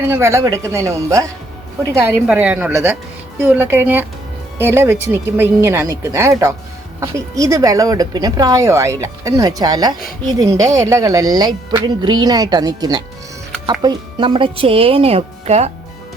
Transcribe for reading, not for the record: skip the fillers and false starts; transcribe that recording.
വിളവെടുക്കുന്നതിന് മുമ്പ് ഒരു കാര്യം പറയാനുള്ളത്, ഈ ഉരുളക്കിഴങ്ങ് ഇല വെച്ച് നിൽക്കുമ്പോൾ ഇങ്ങനെയാണ് നിൽക്കുന്നത് കേട്ടോ. അപ്പോൾ ഇത് വിളവെടുപ്പിന് പ്രായമായില്ല എന്ന് വെച്ചാൽ ഇതിന്റെ ഇലകളെല്ലാം ഇപ്പോഴും ഗ്രീനായിട്ടാണ് നിൽക്കുന്നത്. അപ്പോൾ നമ്മുടെ ചേനയൊക്കെ